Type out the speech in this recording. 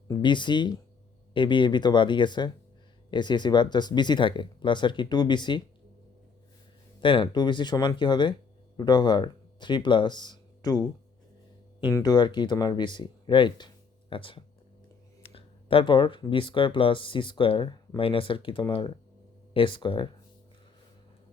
BC AB, AB তো বাদই গেছে, এসি এসি বাদ, জাস্ট বিসি থাকে, প্লাস আর কি টু বিসি, তাই না? টু বিসি সমান কী হবে? Root over three plus two into আর কি তোমার বিসি, রাইট? আচ্ছা, তারপর b square plus c square minus আর কি তোমার এ স্কোয়ার।